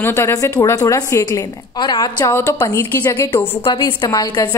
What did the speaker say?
दोनों तरफ से थोड़ा थोड़ा सेक लेना है। और आप चाहो तो पनीर की जगह टोफू का भी इस्तेमाल कर सकते।